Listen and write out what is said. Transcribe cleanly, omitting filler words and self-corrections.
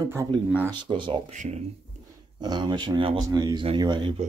Properly maskless option, which I mean I wasn't going to use anyway, but.